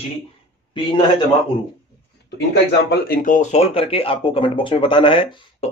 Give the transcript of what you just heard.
पीना है जमा उरु। तो इनका एग्जाम्पल, इनको सॉल्व करके आपको कमेंट बॉक्स में बताना है। तो।